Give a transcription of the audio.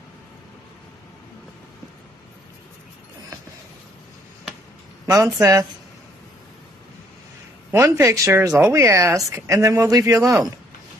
Come on, Seth. One picture is all we ask, and then we'll leave you alone.